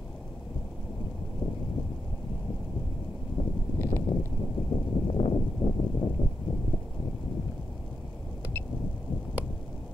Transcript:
(no speech)